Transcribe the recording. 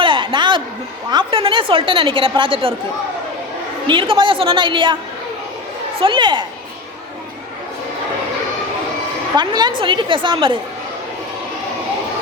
நான் ஆஃப்டர்நூனே சொல்லிட்டேன்னு நினைக்கிறேன். ப்ராஜெக்ட் ஒர்க்கு நீ இருக்க போதே சொன்னா இல்லையா? சொல்லு. பண்ணலன்னு சொல்லிட்டு பேசாம இரு.